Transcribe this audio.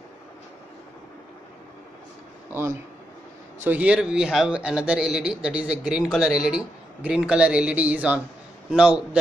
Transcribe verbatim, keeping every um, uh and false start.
On. So here we have another L E D, that is a green color L E D. Green color L E D is on. Now the